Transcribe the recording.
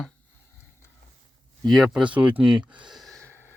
Є присутній.